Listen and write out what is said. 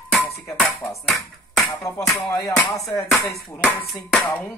Não se quebrar fácil, né? A proporção aí, a massa é de 6 por 1, 5 para 1.